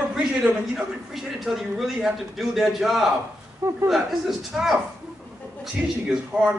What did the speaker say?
Appreciate it, you don't appreciate it until you really have to do their job. You're like, this is tough. Teaching is hard.